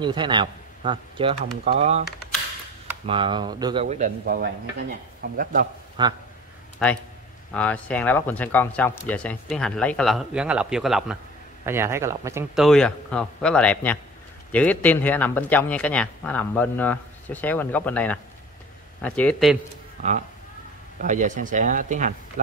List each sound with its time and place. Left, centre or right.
0.0 s a man's voice: centre
3.1 s speech: centre
3.8 s speech: right
6.0 s speech: centre
6.8 s speech: centre
12.6 s speech: centre
21.0 s speech: right